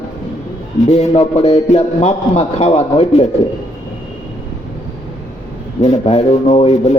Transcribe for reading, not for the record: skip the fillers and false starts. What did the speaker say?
ભી ન પડે એટલે માપમાં ખાવાનું એટલે છે. જેને ભાયડું ન હોય ભલે.